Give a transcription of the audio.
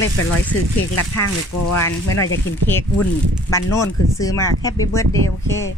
เลยไปลอยซื้อเค้กลัดทางไว้ก่อน แม่น้อยจะกินเค้กวุ้นบ้านโนนขึ้นชื่อมาก Happy Birthday โอเค